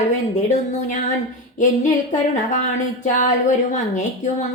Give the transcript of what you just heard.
വെന്തിടുന്നു ഞാൻ. എന്നിൽ കരുണ കാണിച്ചാൽ വരും അങ്ങയ്ക്കും.